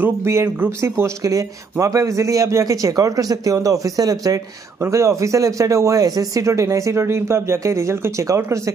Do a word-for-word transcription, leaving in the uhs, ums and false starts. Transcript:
Group B and Group C post के लिए। वहाँ पे इजीली आप जाके चेकआउट कर सकते हो on the official website. उनका जो ऑफिशियल वेबसाइट है वो है S S C dot N I C dot in पर आप जाके रिजल्ट को चेकआउट कर सकते।